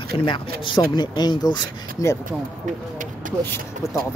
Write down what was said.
Knocking them out so many angles, never gonna quit, push with all.